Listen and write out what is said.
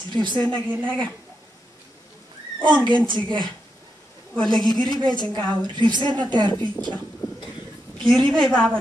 Ripset ne kinegei. Ongenchigei ole kikiribech eng gaa, ripset ne ter biikyok. Kiribech baba.